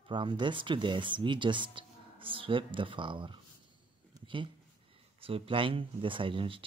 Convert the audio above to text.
From this to this, we just swap the power. Okay, so applying this identity.